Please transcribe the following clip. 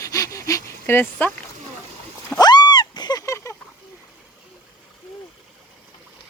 그랬어?